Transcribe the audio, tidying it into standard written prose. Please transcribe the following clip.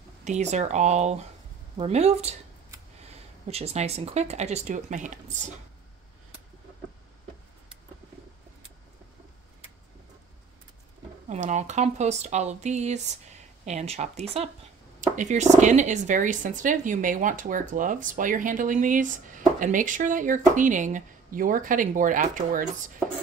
These are all removed, which is nice and quick. I just do it with my hands. And then I'll compost all of these and chop these up. If your skin is very sensitive, you may want to wear gloves while you're handling these, and make sure that you're cleaning your cutting board afterwards.